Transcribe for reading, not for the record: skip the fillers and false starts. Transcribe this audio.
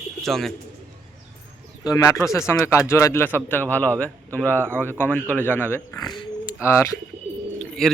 চঙে। তো ম্যাট্রসের সঙ্গে কাজ জোড়া দিলে সব থেকে ভালো হবে, তোমরা আমাকে কমেন্ট করে জানাবে। আর এর।